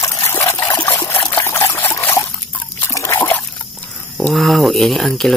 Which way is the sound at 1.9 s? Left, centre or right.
Left.